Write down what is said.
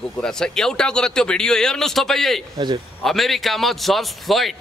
कुरा छ। एउटा कुरा त्यो भिडियो हेर्नुहोस् तपाईँ। अमेरिकामा जर्ज फ्लोइड।